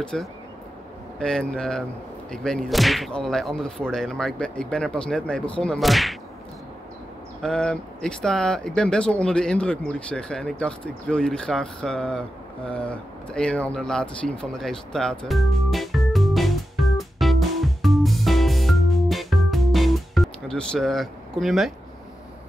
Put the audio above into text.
En ik weet niet, het heeft nog allerlei andere voordelen, maar ik ben er pas net mee begonnen. Maar ik ben best wel onder de indruk, moet ik zeggen. En ik dacht, ik wil jullie graag het een en ander laten zien van de resultaten. Dus kom je mee?